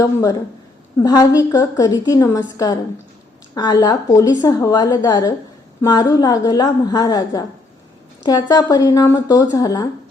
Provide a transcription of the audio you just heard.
दिगंबर, भाविक करीती नमस्कार. आला पोलीस हवालदार, मारू लागला महाराजा. त्याचा परिणाम तो झाला.